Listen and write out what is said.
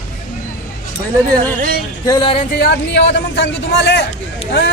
बैल बी आहे ना, खेळणाऱ्यांची याद नाही यावं तर मग सांगतो तुम्हाला.